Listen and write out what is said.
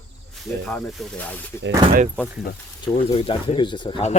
예, 다음에 또 봬요. 예, 아유, 고맙습니다. 좋은 소리 잘 해주셔서 감사합니다.